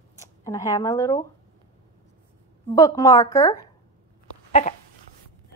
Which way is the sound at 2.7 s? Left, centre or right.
Centre.